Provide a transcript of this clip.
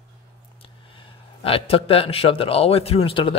I took that and shoved it all the way through instead of the